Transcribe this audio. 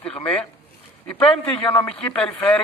Στιγμή, η πέμπτη υγειονομική περιφέρεια.